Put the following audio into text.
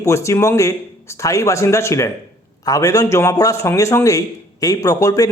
পশ্চিমবঙ্গে স্থায়ী বাসিন্দা ছিলেন। আবেদন জমা পড়ার সঙ্গে সঙ্গেই এই প্রকল্পের।